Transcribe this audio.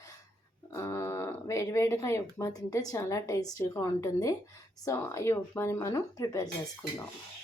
వేడివేడిగా ఈ ఉప్మా తింటే చాలా టేస్టీగా ఉంటుంది. సో ఈ ఉప్మాని మనం ప్రిపేర్ చేసుకుందాం.